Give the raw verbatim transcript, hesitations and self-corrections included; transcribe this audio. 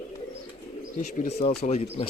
Hiçbiri sağa sola gitmez.